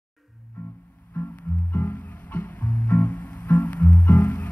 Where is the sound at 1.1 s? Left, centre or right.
Left.